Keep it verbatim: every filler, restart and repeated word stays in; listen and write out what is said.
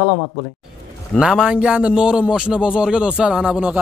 Salomat bo'ling. Namanganni Norin mashina bozoriga, do'stlar, mana bunaqa.